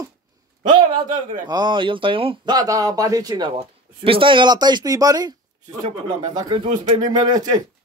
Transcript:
Ăla dă dracu. A, el taie, mă? Da, da, banii cine a luat? Păi stai, ăla tai și tu banii? Și ce pula mea, dacă-i dus pe mine.